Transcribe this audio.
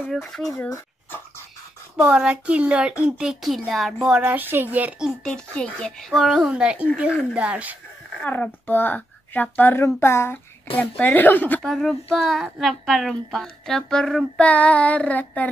Ruffi ruff. Bara killar, inte killar. Bara tjejer, inte tjejer. Bara hundar, inte hundar. Rumpa, rappa rumpa, rampa rumpa, rumpa, rappa rumpa, rappa rumpa, rappa.